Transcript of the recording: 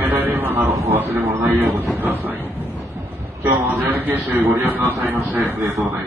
携帯電話などお忘れ物ないようご注意ください。今日も JR 九州ご利用くださいましてありがとうございます。